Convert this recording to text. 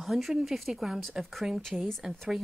150 grams of cream cheese and 300